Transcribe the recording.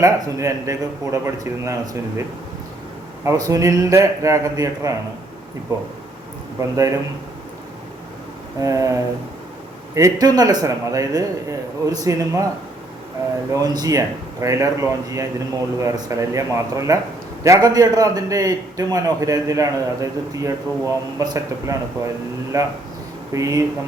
സുനിൽ എന്റെയൊക്കെ കൂടെ പഠിച്ചിരുന്നതാണ് സുനിൽ. അപ്പോൾ സുനിലിന്റെ രാഗം തിയേറ്ററാണ് ഇപ്പോൾ. എന്തായാലും ഏറ്റവും നല്ല സ്ഥലം, അതായത് ഒരു സിനിമ ലോഞ്ച് ചെയ്യാൻ, ട്രെയിലർ ലോഞ്ച് ചെയ്യാൻ ഇതിന് മുകളിൽ വേറെ സ്ഥലമില്ല. മാത്രമല്ല രാഗം തിയേറ്റർ അതിന്റെ ഏറ്റവും മനോഹരത്തിലാണ്. അതായത് തിയേറ്റർ വമ്പ സെറ്റപ്പിലാണ് ഇപ്പോൾ എല്ലാ ഇപ്പോൾ ഈ.